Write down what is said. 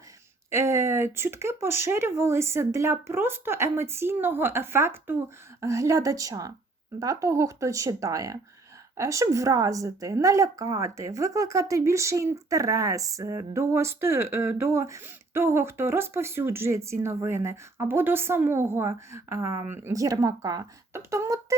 Чутки поширювалися для просто емоційного ефекту глядача, да, того, хто читає, щоб вразити, налякати, викликати більше інтерес до того, хто розповсюджує ці новини, або до самого Єрмака. Тобто мотив.